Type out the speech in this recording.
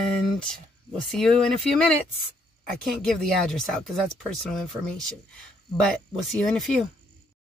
And we'll see you in a few minutes. I can't give the address out because that's personal information, but we'll see you in a few.